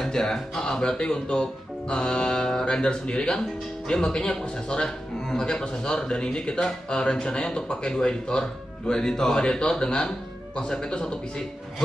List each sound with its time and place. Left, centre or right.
0.0 s speech: centre